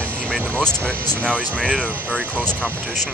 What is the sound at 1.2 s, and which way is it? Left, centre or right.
Speech, left.